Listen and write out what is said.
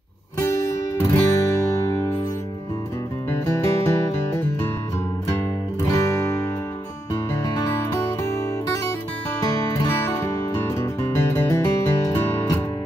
(no speech)